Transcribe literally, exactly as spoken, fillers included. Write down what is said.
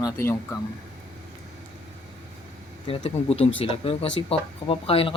Natin yung cam. Tingnan natin kung gutom sila. Pero kasi pa- kapapakain lang.